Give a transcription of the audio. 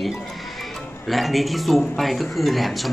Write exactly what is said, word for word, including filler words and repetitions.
และอันนี้ที่ซูมไปก็คือแหลมฉ